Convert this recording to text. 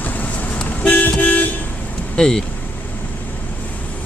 Ei.